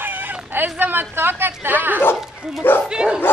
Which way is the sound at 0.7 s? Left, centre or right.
Right.